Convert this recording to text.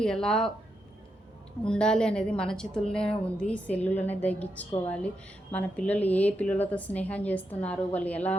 ఎలా ఉండాలి అనేది మన చేతుల్లోనే ఉంది. సెల్లులు అనేది తగ్గించుకోవాలి. మన పిల్లలు ఏ పిల్లలతో స్నేహం చేస్తున్నారు, వాళ్ళు ఎలా.